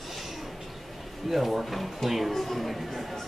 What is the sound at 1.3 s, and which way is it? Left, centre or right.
Speech, centre.